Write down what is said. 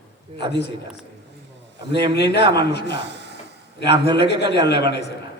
হাদিস এটা আছে। আপনি এমনি না মানুষ না, এটা আপনার লাগে খালি আল্লাহ বানাইছে না।